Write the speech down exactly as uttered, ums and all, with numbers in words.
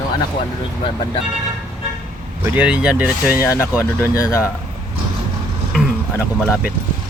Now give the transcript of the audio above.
Yung anak ko ano doon sa banda. Pwede rin dyan, diretso niya anak ko, ano doon dyan sa anak ko malapit.